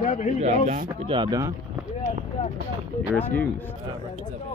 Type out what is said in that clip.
Good job, Don. Good job, Don. You're excused.